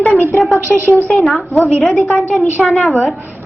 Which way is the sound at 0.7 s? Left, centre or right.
Right.